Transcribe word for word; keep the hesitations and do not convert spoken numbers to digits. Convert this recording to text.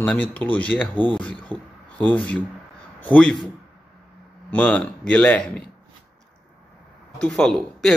Na mitologia é ruivo, ruivo, ruivo. Mano, Guilherme, tu falou.